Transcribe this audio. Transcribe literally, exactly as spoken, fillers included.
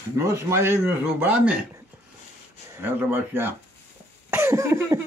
Ну, с моими зубами это вообще.